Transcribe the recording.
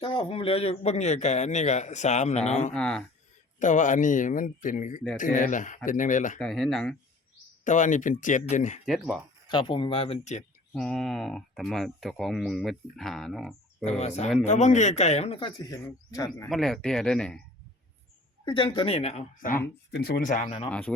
แต่ว่าผมเหลียวอยู่เบิ่งอยู่ไกล อันนี้ก็สามแล้วเนาะ สาม แต่ว่าอันนี้มันเป็นจังได๋ล่ะ เป็นจังได๋ล่ะ แต่เห็นหยัง แต่ว่าอันนี้เป็นเจ็ดอยู่นี่ เจ็ดบ่ ครับผมว่าเป็นเจ็ด อ๋อ แต่มาเจ้าของมึงมันห้าเนาะ แต่ว่าสาม เหมือน แต่เบิ่งอยู่ไกลมันก็สิเห็นชัดนะ มันแล้วแต่เด้อนี่ คือจังตัวนี้นะ เอา สาม เป็น 03 นะเนาะ